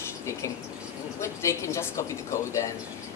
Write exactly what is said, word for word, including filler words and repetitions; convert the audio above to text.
They can, they can just copy the code and.